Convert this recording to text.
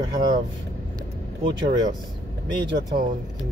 You have Ocho Rios, major town in